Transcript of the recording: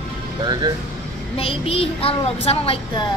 Burger? Maybe. I don't know, because I don't like the